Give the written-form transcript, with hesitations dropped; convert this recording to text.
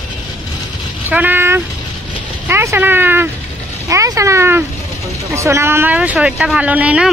সোনা, হ্যাঁ সোনা, হ্যাঁ সোনা, সোনা মামার শরীরটা ভালো নেই না।